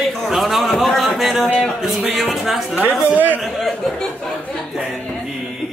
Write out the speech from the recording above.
No, no, no, hold on, Peter. This is for you and Trash. Keep it lit. Then he.